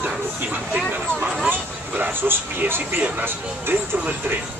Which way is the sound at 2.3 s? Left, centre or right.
Right.